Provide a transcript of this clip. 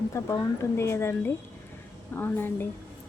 ఎంత బాగుంటుంది కదండి. అవునండి.